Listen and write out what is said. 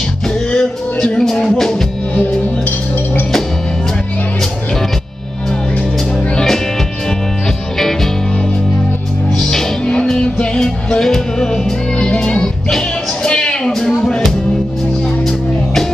Getting older. Send me that letter, now that's loud and red.